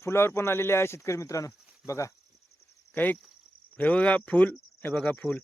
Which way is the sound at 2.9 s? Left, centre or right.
Left.